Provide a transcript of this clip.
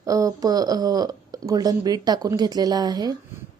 Golden Beed टाकून घेतलेला आहे.